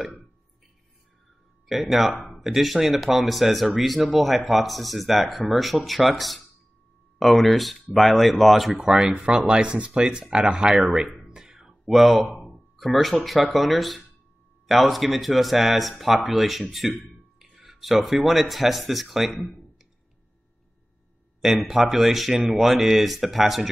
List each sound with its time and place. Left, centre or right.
1.7 s speech: centre
9.1 s speech: centre
11.2 s music: centre
12.7 s speech: centre
21.4 s speech: centre